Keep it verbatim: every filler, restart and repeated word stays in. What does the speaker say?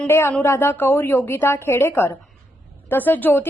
अनुराधा कौर, योगिता खेडेकर तसंच ज्योती.